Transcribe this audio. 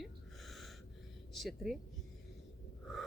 Ще три.